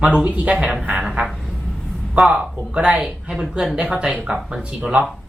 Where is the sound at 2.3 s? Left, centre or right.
Right.